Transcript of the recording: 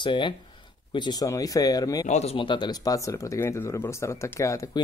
Sé. Qui ci sono i fermi. Una volta smontate le spazzole praticamente dovrebbero stare attaccate. Qui.